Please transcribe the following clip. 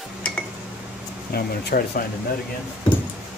Now I'm going to try to find a nut again.